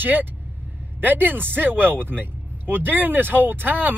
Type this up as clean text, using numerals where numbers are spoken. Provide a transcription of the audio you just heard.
Shit. That didn't sit well with me. Well, during this whole time,